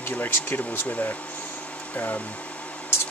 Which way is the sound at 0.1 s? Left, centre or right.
Left.